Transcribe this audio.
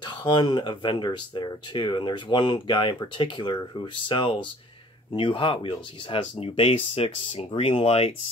Ton of vendors there too, and there's one guy in particular who sells new Hot Wheels. He has new basics and Greenlights.